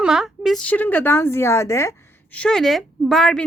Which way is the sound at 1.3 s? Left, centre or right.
Left.